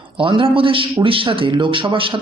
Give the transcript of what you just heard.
অন্ধ্রপ্রদেশ, উড়িষ্যাতে লোকসভার সাথে।